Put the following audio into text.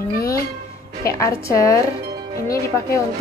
Ini kayak Archer, ini dipakai untuk